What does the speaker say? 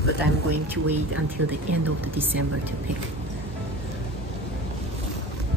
But I'm going to wait until the end of the December to pick.